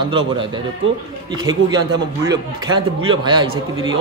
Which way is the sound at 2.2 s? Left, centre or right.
Centre.